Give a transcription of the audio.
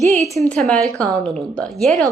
Eğitim Temel Kanunu'nda yer